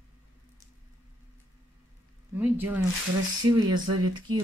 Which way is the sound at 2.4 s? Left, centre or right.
Centre.